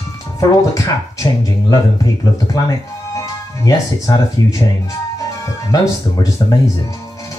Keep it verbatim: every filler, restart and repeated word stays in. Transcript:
For all the cap changing loving people of the planet, yes, it's had a few change, but most of them were just amazing.